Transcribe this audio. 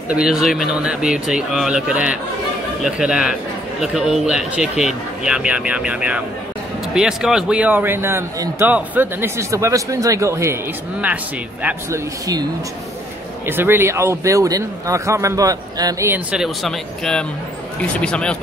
Let me just zoom in on that beauty. Oh, look at that. Look at that. Look at all that chicken. Yum, yum, yum, yum, yum. But yes, guys, we are in Dartford, and this is the Wetherspoons they got here. It's massive, absolutely huge. It's a really old building. I can't remember, Ian said it was something, used to be something else.